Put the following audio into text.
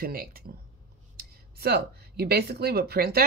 Connecting. So you basically would print that.